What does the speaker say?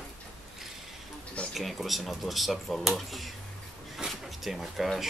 Para quem é colecionador sabe o valor que tem uma caixa.